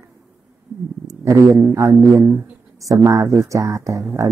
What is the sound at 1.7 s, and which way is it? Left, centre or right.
Speech, right.